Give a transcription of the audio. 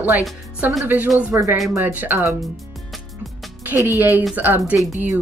Like, some of the visuals were very much KDA's debut.